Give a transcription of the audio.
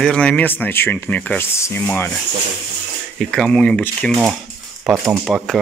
Наверное, местное что-нибудь, мне кажется, снимали. И кому-нибудь кино потом пока.